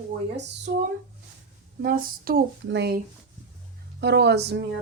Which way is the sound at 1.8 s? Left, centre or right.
Right.